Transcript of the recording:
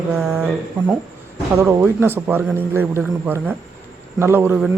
பண்ணும். அதோட ஒயிட்னஸை பாருங்கள், நீங்களே எப்படி இருக்குன்னு பாருங்கள். நல்ல ஒரு வெண்மை.